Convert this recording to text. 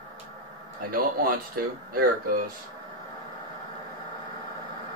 I know it wants to. There it goes.